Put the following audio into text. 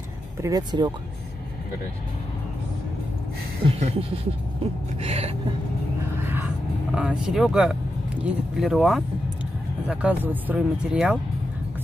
Привет, Серег. Здрасте. Серега едет в Леруа заказывать стройматериал.